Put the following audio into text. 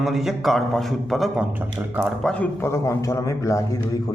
দিয়েছে কার্পাস উৎপাদক অঞ্চল। তাহলে কার্পাস উৎপাদক অঞ্চল আমি ব্ল্যাকই ধরি করি।